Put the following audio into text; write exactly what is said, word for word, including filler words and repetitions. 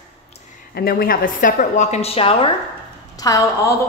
And then we have a separate walk-in shower, tile all the